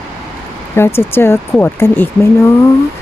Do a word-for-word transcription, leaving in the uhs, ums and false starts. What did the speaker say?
เราจะเจอขวดกันอีกไหมเนาะ